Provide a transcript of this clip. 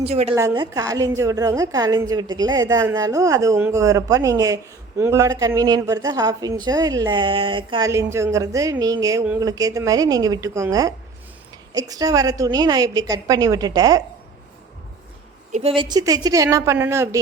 Inch விடலாங்க, கால் inch விடுறவங்க கால் inch விட்டுக்கலாம். எதாக இருந்தாலும் அது உங்கள் விருப்பம். நீங்கள் உங்களோட கன்வீனியன்ட் பொறுத்து ஹாஃப் இன்ச்சோ இல்லை கால் இன்ச்சோங்கிறது நீங்கள் உங்களுக்கு ஏற்ற மாதிரி நீங்கள் விட்டுக்கோங்க. எக்ஸ்ட்ரா வர துணியை நான் இப்படி கட் பண்ணி விட்டுட்டேன். இப்போ வச்சு தைச்சிட்டு என்ன பண்ணணும்?